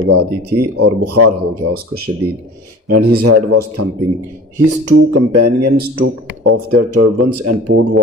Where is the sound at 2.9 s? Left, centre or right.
Right.